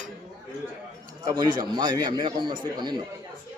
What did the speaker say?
Está buenísimo. Madre mía, mira cómo me estoy poniendo.